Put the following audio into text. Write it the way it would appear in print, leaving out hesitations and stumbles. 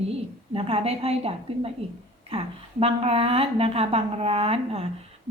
นี้อีกนะคะ ได้ไพ่ดาบขึ้นมาอีกค่ะ บางร้านนะคะ บางร้าน